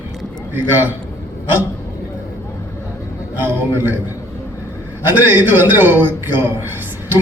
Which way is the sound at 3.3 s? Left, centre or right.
Right.